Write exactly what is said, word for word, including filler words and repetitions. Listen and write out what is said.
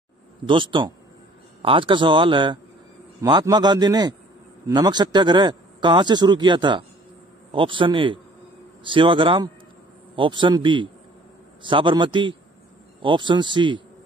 दोस्तों, आज का सवाल है, महात्मा गांधी ने नमक सत्याग्रह कहां से शुरू किया था? Option A Sevagram, option B Sabarmati, option C.